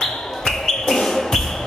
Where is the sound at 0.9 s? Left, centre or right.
Centre.